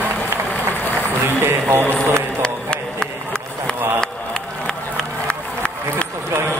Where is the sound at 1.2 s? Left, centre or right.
Right.